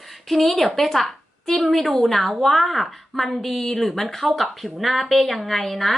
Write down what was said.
ทีนี้เดี๋ยวเป้จะจิ้มให้ดูนะว่ามันดีหรือมันเข้ากับผิวหน้าเป้ยังไงนะ